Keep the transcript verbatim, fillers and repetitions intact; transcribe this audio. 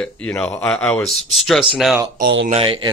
You know, I, I was stressing out all night, and